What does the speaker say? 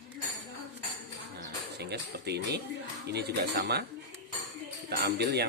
Nah, sehingga seperti ini. Ini juga sama. Kita ambil yang